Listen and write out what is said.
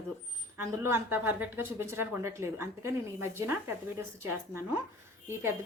అందులో అంత పర్ఫెక్ట్గా చూపించడానికి ఉండట్లేదు. అందుకే నేను ఈ మధ్యన పెద్ద వీడియోస్ చేస్తున్నాను. ఈ పెద్ద.